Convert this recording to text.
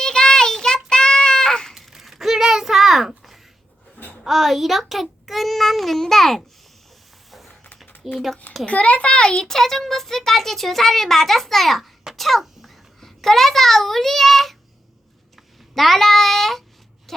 우리가 이겼다. 그래서 이렇게 끝났는데 이렇게. 그래서 이 최종 보스까지 주사를 맞았어요. 척. 그래서 우리의 나라의.